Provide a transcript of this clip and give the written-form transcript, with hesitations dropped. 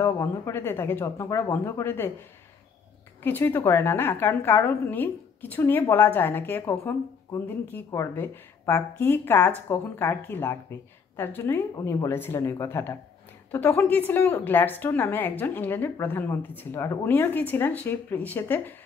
দেওয়া বন্ধ করে দেয়, তাকে যত্ন করা বন্ধ করে দেয়? কিছুই তো করে না, না? কারণ কারোর নিয়ে কিছু নিয়ে বলা যায় না কে কখন কোন দিন কী করবে বা কী কাজ কখন কার কী লাগবে। তার জন্যই উনি বলেছিলেন ওই কথাটা। তো তখন কী ছিল, গ্ল্যাডস্টোন নামে একজন ইংল্যান্ডের প্রধানমন্ত্রী ছিল, আর উনিও কী ছিলেন সেই ইসেতে।